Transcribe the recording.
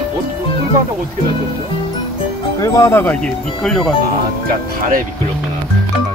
어떻게 끌바닥 어떻게 다쳤어? 끌바다가 이게 미끌려가지고. 아, 그러니까 발에 미끌렸구나.